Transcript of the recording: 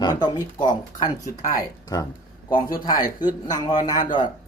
มันต้องมีกองขั้นสุดท้าย ครับ กองสุดท้ายคือนั่งภาวนาด้วย